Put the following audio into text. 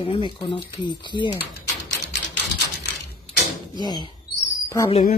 Mi mek unu peek here. Yeah. Problem.